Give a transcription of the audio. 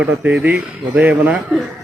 1వ తేదీ ఉదయమున.